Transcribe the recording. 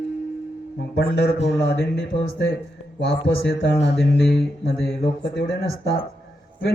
मग पंढरपूरला दिंडी पोहोचते. वापस येताना दिंडीमध्ये लोक तेवढे नसतात.